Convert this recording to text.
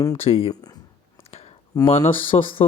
ചെയ്യും. മനസ്വസ്ഥ.